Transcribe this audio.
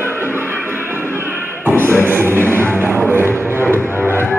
I'm sexy and I know it.